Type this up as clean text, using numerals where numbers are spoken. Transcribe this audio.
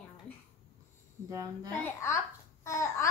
Down, down. Up.